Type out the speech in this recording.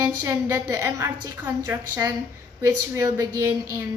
Mentioned that the MRT construction, which will begin in